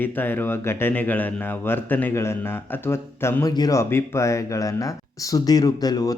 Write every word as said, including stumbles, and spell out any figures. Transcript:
ನಡೀತಾ ಇರುವ ಘಟನೆಗಳನ್ನು, ವರ್ತನೆಗಳನ್ನು ಅಥವಾ ತಮಗಿರೋ ಅಭಿಪ್ರಾಯಗಳನ್ನು ಸುದ್ದಿ ರೂಪದಲ್ಲಿ.